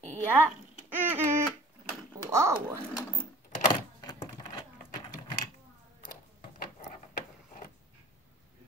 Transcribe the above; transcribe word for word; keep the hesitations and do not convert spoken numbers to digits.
Yeah. Mm-mm. Whoa.